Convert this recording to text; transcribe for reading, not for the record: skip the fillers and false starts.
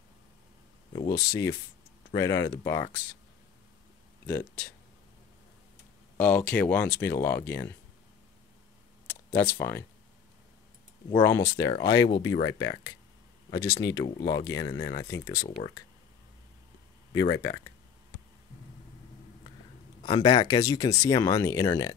But we'll see if right out of the box that, oh, okay, it wants me to log in. That's fine. We're almost there. I will be right back. I just need to log in and then I think this will work. Be right back. I'm back. As you can see, I'm on the internet.